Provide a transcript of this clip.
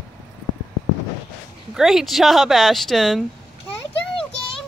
Great job, Ashton. Can I do a game?